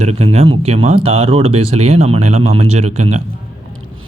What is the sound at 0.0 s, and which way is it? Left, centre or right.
A man's voice, right.